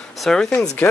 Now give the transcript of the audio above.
So everything's good.